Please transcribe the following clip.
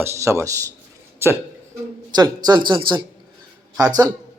शाबाश. चल चल चल चल चल, हा चल.